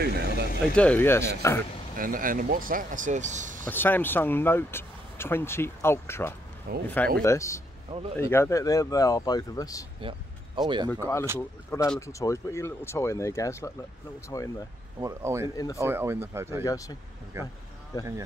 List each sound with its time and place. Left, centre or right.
0.0 s vehicle: right
0.7 s speech: centre
2.0 s speech: right
3.6 s speech: centre
6.7 s speech: right
7.2 s speech: centre
9.9 s vehicle: right
10.9 s speech: centre
15.0 s speech: centre
15.5 s speech: centre
15.8 s speech: centre
16.6 s speech: centre
17.3 s speech: centre